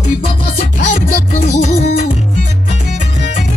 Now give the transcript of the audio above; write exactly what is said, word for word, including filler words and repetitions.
بیبا بس ٹھہر گبھرو۔